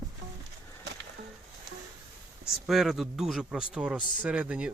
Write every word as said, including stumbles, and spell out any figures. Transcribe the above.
Спереду дуже просторо, зсередині.